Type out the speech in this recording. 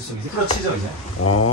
이제 풀어치죠 이제.